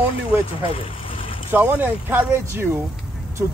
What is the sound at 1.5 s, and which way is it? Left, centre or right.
A man's voice, right.